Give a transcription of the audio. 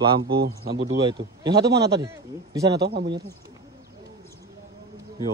Lampu dua itu. Yang satu mana tadi? Di sana toh lampunya tuh. Yo.